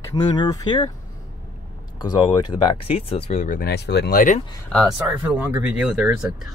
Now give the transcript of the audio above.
Moonroof here. Goes all the way to the back seat, so it's really, really nice for letting light in. Sorry for the longer video. There is a